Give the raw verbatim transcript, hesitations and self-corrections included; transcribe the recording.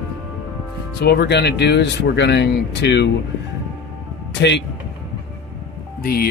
So what we're gonna do is we're going to take the